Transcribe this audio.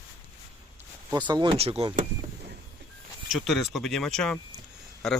По салончику 4 склопідіймача.